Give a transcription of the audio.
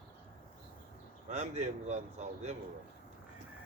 Mənim də evim zadım saldı ya bura.